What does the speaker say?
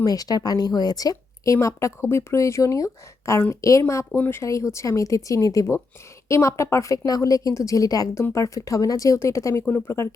মেশটার পানি হয়েছে। এই মাপটা খুবই প্রয়োজনীয়, কারণ এর মাপ অনুসারেই হচ্ছে আমি এতে চিনি দেব। এই মাপটা পারফেক্ট না হলে কিন্তু জেলিটা একদম পারফেক্ট হবে না, যেহেতু এটাতে আমি কোনো প্রকার